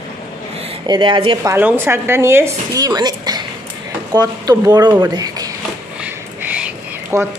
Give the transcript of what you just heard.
এদের আজকে পালং শাকটা নিয়ে এসছি, মানে কত বড় দেখ, কত।